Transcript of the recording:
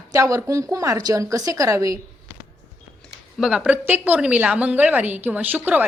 त्यावर कुंकुमार्चन कसे करावे? बघा, प्रत्येक पौर्णिमेला मंगळवारी किंवा शुक्रवारी.